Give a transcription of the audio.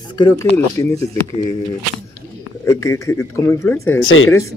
Creo que la tienes desde que como influencer. Sí. Eres